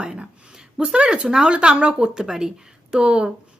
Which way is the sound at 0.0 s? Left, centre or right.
Right.